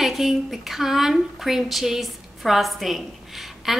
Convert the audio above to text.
Making pecan cream cheese frosting, and